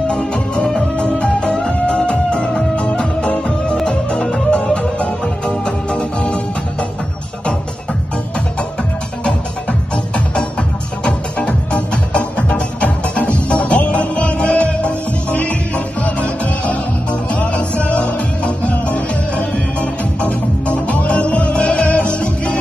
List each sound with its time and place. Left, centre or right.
0.1 s music: left
9.2 s music: left
11.7 s music: left